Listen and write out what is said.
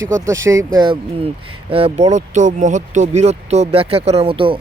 সৃষ্টিকর্তার সেই বড়ত্ব, মহত্ব, বীরত্ব ব্যাখ্যা করার মতো।